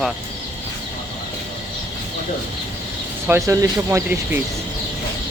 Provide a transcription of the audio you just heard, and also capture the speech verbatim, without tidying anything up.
ছয়চল্লিশশো পঁয়ত্রিশ পিস।